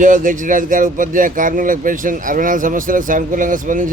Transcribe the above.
ఉద్యోగ గెజిటెడ్ అధికార, ఉపాధ్యాయ కార్మికులకు పెన్షన్ 64 సమస్యలకు సానుకూలంగా స్పందించి.